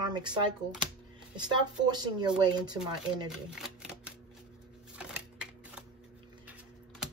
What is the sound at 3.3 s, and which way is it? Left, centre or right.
Camera, centre.